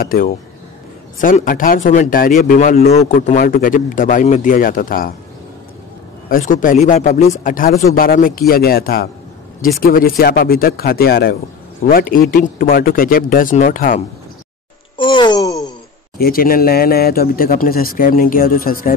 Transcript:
खाते हो। सन 1800 में डायरिया बीमार लोगों को टमाटो केचप दवाई में दिया जाता था और इसको पहली बार पब्लिश 1812 में किया गया था, जिसकी वजह से आप अभी तक खाते आ रहे हो। What eating tomato ketchup does not harm. ये चैनल नया नया है तो अभी तक आपने सब्सक्राइब नहीं किया तो सब्सक्राइब।